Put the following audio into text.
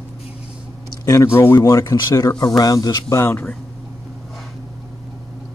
integral we want to consider around this boundary.